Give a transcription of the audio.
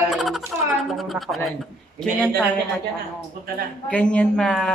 Lang naka-on. Ganyan tayo mag ano. Ganyan.